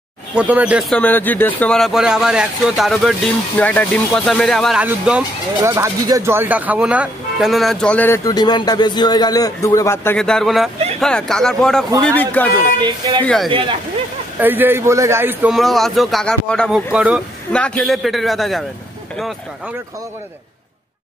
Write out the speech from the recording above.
প্রথমে 150 মেরেছি, 150 মারার পরে আবার 100, তার উপর ডিম, একটা ডিম কষা মেরে আবার আলুর দম। এবার ভাবছি যে জলটা খাবো না, কেননা জলের একটু ডিমান্ডটা বেশি হয়ে গেলে দুপুরে ভাতটা খেতে পারবো না। হ্যাঁ, কাকার পরোটা খুবই বিখ্যাত, ঠিক আছে। এই যে এই বলে গাইস, তোমরাও আসো, কাকার পরোটা ভোগ করো, না খেলে পেটের ব্যথা যাবে না। নমস্কার, আমাকে ক্ষমা করে দেন।